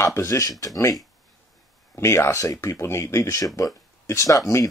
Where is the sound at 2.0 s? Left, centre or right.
Left.